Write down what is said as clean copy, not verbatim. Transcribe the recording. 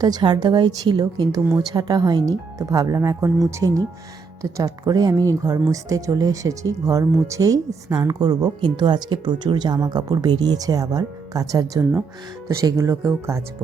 তো ঝাড় দেওয়াই ছিল, কিন্তু মোছাটা হয়নি, তো ভাবলাম এখন মুছে নিই। তো চট করে আমি ঘর মুছতে চলে এসেছি। ঘর মুছেই স্নান করব, কিন্তু আজকে প্রচুর জামা কাপড় বেরিয়েছে আবার কাচার জন্য, তো সেগুলোকেও কাচবো।